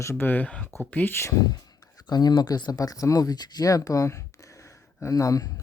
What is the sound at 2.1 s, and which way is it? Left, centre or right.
Speech, left.